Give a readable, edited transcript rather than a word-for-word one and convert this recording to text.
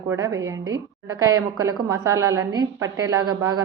కూడా వేయండి. దొండకాయ ముక్కలకు మసాలాలన్నీ పట్టేలాగా బాగా.